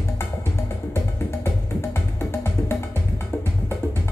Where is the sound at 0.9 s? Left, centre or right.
Left.